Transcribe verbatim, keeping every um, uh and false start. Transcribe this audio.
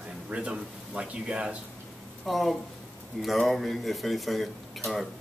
And rhythm like you guys? Um, no, I mean, if anything, it kind of